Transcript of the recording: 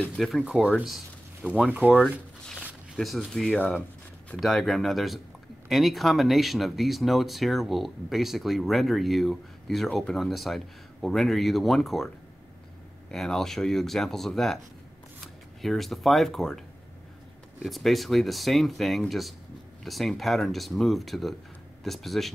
Different chords. The one chord, this is the diagram. Now there's any combination of these notes here will basically render you, these are open on this side, will render you the one chord. And I'll show you examples of that. Here's the five chord. It's basically the same thing, just the same pattern, just moved to this position.